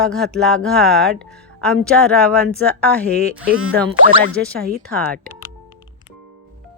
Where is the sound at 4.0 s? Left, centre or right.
Left.